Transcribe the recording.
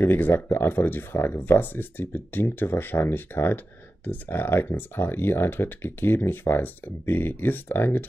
Wie gesagt, beantwortet die Frage, was ist die bedingte Wahrscheinlichkeit, dass Ereignis AI eintritt, gegeben ich weiß, B ist eingetreten.